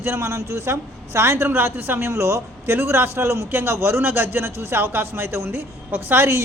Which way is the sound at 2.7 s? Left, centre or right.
Right.